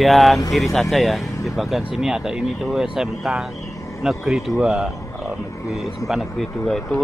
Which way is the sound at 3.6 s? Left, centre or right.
Left.